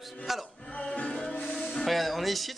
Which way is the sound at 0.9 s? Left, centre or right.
Left.